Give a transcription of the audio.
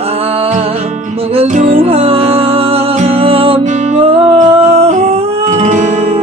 Ang mga luha mo.